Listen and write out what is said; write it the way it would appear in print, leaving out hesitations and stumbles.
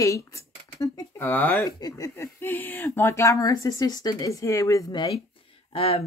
Hello. My glamorous assistant is here with me.